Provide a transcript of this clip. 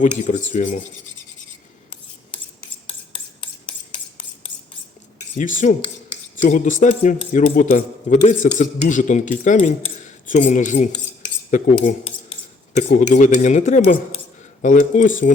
Воді працюємо. І все. Цього достатньо, і робота ведеться. Це дуже тонкий камінь. Цьому ножу такого доведення не треба. Але ось.